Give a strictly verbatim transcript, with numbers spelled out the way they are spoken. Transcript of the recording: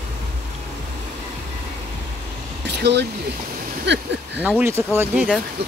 Холоднее. На улице холоднее, да?